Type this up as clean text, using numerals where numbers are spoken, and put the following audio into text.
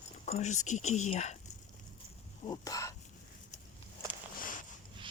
Покажу, скільки є. Опа.